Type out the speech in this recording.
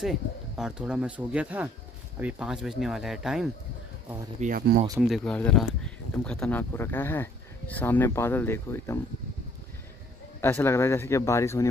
से, और थोड़ा मैं सो गया था। अभी 5 बजने वाला है टाइम। और अभी आप मौसम देखो यार ज़रा, एकदम ख़तरनाक हो रखा है। सामने बादल देखो, एकदम ऐसा लग रहा है जैसे कि अब बारिश होने।